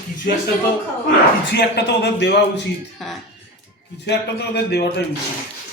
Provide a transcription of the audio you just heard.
কিছু একটা তো ওদের দেওয়া উচিত। হ্যাঁ, কিছু একটা তো ওদের দেওয়াটাই উচিত।